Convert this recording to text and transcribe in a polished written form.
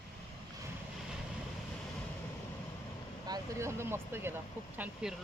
कालचा दिवस आमचा मस्त गेला, खूप छान फिरलो.